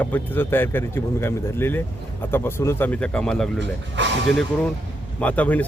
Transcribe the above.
पद्धतीचं तयार करण्याची भूमिका आम्ही धरलेली आहे. आतापासूनच आम्ही त्या कामाला लागलेलो आहे की जेणेकरून माता बहिणी.